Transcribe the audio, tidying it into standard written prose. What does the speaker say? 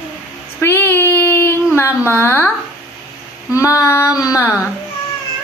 Spring! Mama! Mama!